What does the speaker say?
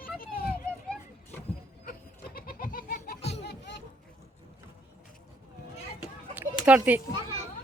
Thor ti.